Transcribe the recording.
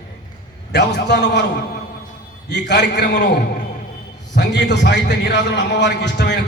దేవస్థానం వారు ఈ కార్యక్రమంలో సంగీత సాహిత్య నీరాజన అమ్మవారికి ఇష్టమైన.